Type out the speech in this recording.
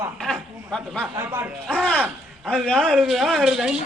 பாட்டுமா? அது.